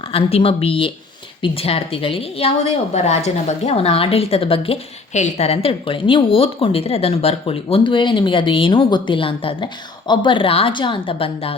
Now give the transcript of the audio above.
ಅಂತಿಮ BA ವಿದ್ಯಾರ್ಥಿಗಳಿಗೆ ಯಾವುದೇ ಒಬ್ಬ ರಾಜನ ಬಗ್ಗೆ, ಅವನ ಆಡಳಿತದ ಬಗ್ಗೆ ಹೇಳ್ತಾರೆ ಅಂತ ಇಟ್ಕೊಳ್ಳಿ. ನೀವು ಓದ್ಕೊಂಡಿದ್ರೆ ಅದನ್ನು ಬರ್ಕೊಳ್ಳಿ. ಒಂದು ವೇಳೆ ನಿಮಗೆ ಅದು ಏನೂ ಗೊತ್ತಿಲ್ಲ ಅಂತಾದರೆ, ಒಬ್ಬ ರಾಜ ಅಂತ ಬಂದಾಗ.